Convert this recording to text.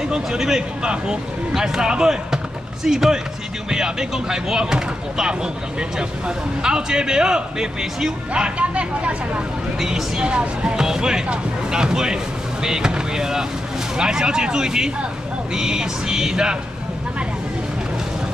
免讲招你买500块，来3尾、4尾，市场卖啊，免讲开无啊，500块有人免接。后一个卖好，卖白收，来。2、4、5尾、6尾，卖贵啊啦。来，小姐注意听，2、4、6。